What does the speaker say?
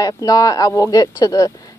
If not, I will get to the